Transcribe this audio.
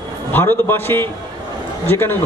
ভারতবাসী যেখানে।